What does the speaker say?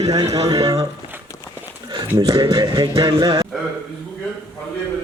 Kalma. Müzede heykeller. Evet, biz bugün Haliliye.